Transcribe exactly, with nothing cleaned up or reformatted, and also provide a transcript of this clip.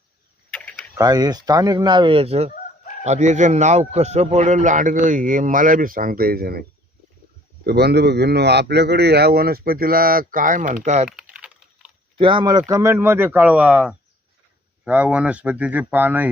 काय हे स्थानिक नाव आहे याचं. आता याचं नाव कसं पडलं लांडगं हे मला बी सांगता यायचं नाही. तर बंधू भगिनींनो, आपल्याकडे ह्या वनस्पतीला काय म्हणतात ते आम्हाला कमेंटमध्ये कळवा. ह्या वनस्पतीची पानं.